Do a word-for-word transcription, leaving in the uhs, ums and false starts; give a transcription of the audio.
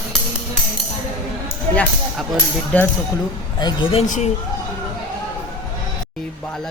या आपण बिड्डा चोखलू. अरे घे त्यांची. बाला.